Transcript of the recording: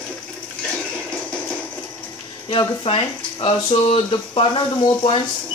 Yeah, okay, fine. So the partner with the more points.